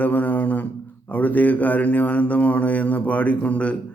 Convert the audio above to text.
നല്ലവനാണ്, അവിടുത്തെ കാരുണ്യം അനന്തമാണ് എന്ന് പാടിക്കൊണ്ട്.